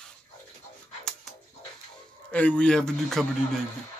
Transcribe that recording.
And we have a new company name.